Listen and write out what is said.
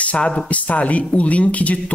Está ali o link de